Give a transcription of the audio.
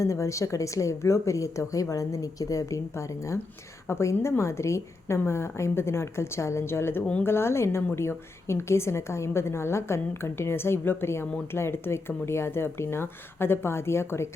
அந்த வருஷ கடைசியில் எவ்வளோ பெரிய தொகை வளர்ந்து நிற்கிது அப்படின்னு பாருங்கள். அப்போ இந்த மாதிரி நம்ம 50 நாட்கள் சேலஞ்சோ அல்லது உங்களால் என்ன முடியும், இன்கேஸ் எனக்கு 50 நாள்லாம் கண்டினியூஸாக இவ்வளோ பெரிய அமௌண்ட்லாம் எடுத்து வைக்க முடியாது அப்படின்னா அதை பாதியாக குறைக்கலாம்.